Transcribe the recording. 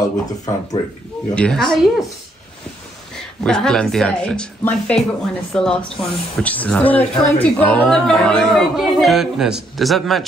With the fabric. Yeah. Yes. Ah, yes. We've planned the outfit. My favourite one is the last one. Which is the last one I was trying to grab at the very beginning. Goodness. Does that match?